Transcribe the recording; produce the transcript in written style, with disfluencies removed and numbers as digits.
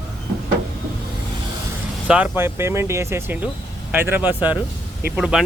Sir payment చేసేసిండు Hyderabad sir. ఇప్పుడు బండి.